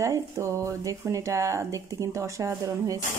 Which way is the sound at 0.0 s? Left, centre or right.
Right.